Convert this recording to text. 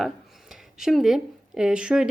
Şimdi şöyle.